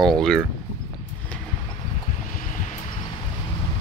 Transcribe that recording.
Here.